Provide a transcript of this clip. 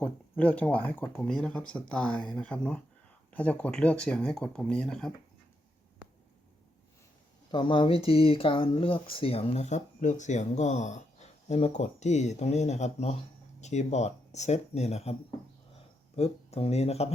กดเลือกจังหวะให้กดปุ่มนี้นะครับสไตล์นะครับเนาะ ถ้าจะกดเลือกเสียงให้กดปุ่มนี้นะครับ ต่อมาวิธีการเลือกเสียงนะครับ เลือกเสียงก็ให้มากดที่ตรงนี้นะครับเนาะ keyboard set เนี่ยนะครับ ปึ๊บตรงนี้นะครับ